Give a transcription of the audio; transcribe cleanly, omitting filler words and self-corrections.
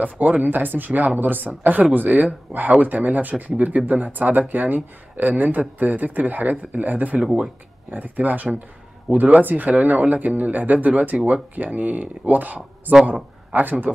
الأفكار اللي انت عايز تمشي بيها على مدار السنة. آخر جزئية وحاول تعملها بشكل كبير جدا هتساعدك، يعني ان انت تكتب الحاجات، الأهداف اللي جواك، يعني تكتبها عشان، ودلوقتي خليني أقول لك ان الأهداف دلوقتي جواك يعني واضحة ظاهره، عكس ما تبقى.